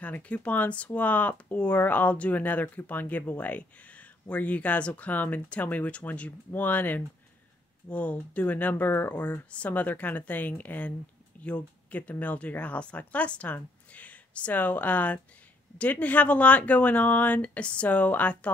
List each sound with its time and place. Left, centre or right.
0.0 s speech: left